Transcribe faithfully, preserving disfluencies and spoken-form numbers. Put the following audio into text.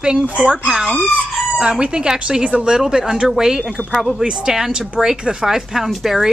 Four pounds. Um, we think actually he's a little bit underweight and could probably stand to break the five pound barrier.